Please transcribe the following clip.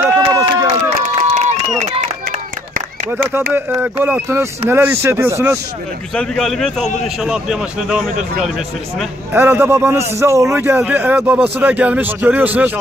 Vedat'ın babası geldi. Vedat abi gol attınız. Neler hissediyorsunuz? Güzel bir galibiyet aldık. İnşallah adliye maçına devam ederiz galibiyet serisine. Herhalde babanız size oğlu geldi. Evet, babası da gelmiş. Görüyorsunuz.